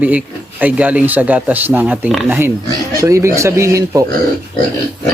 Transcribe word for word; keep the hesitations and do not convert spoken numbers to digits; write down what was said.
Biik ay galing sa gatas ng ating inahin. So ibig sabihin po,